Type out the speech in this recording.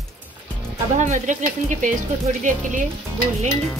अब हम अदरक लहसुन के पेस्ट को थोड़ी देर के लिए भून लेंगे।